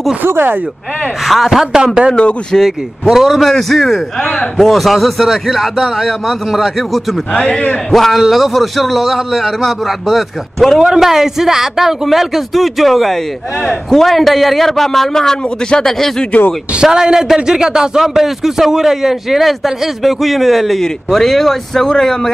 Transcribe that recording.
Sugaayo xaad haddaan been noogu sheegay. Warwar ma haysiine, Boosaaso saraakiil caddaan ayaa maanta maraakiib ku timid, waxaana laga furo shir looga hadlaya arrimaha burcadbadeedka. Warwar ma haysida, caddaanku meel kastuu joogaaye, kuwa indha yaryar baa maalmahan Muqdisho dalxiis u joogay. Shalayna Daljirka Dahsoon bay isku sawirayeen, Shiinays dalxiis bay ku yimideen la yidhi. War iyagoo issawirayo.